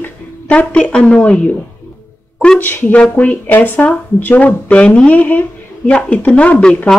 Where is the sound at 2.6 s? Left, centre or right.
Left.